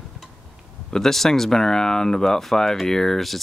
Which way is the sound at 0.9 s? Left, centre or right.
Centre.